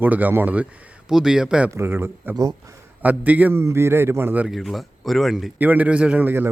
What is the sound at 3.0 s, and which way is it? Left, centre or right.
Speech, right.